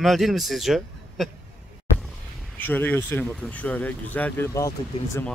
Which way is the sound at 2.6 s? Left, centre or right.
Left.